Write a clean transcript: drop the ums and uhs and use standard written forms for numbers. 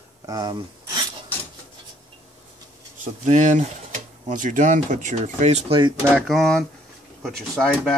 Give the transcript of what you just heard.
So then, once you're done, put your faceplate back on, put your side back.